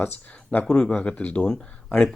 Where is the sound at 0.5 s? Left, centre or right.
Left.